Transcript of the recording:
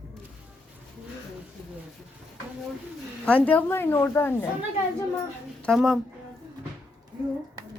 Hande ablayın orada anne. Sonra geleceğim ha. Tamam.